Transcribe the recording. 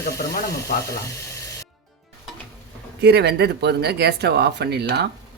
அதுக்கப்புறமா நம்ம பார்க்கலாம். கீரை வெந்தது போதுங்க. Gas stove off பண்ணிடலாம்.